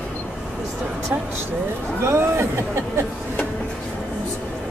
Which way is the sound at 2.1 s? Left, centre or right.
Right.